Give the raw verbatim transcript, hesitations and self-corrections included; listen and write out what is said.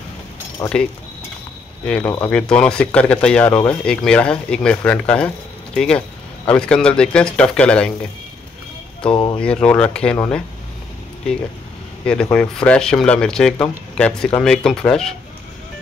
और ठीक, ये लो, अब ये दोनों सिक करके तैयार हो गए, एक मेरा है एक मेरे फ्रेंड का है, ठीक है। अब इसके अंदर देखते हैं स्टफ़ क्या लगाएंगे। तो ये रोल रखे हैं इन्होंने, ठीक है। ये देखो, ये फ्रेश शिमला मिर्च है एकदम, कैप्सिकम है एकदम फ्रेश।